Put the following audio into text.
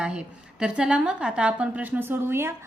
आहे. तर चला मग, आता आपण प्रश्न सोडवूया.